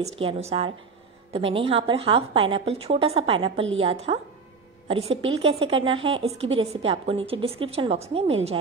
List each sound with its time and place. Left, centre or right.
0.0 s a woman's voice: right